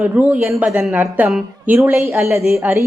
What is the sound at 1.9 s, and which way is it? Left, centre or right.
Speech, right.